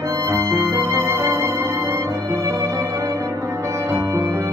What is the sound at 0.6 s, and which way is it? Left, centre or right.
Music, right.